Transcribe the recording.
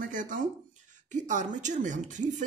मैं कहता हूं कि आर्मेचर में हम थ्री।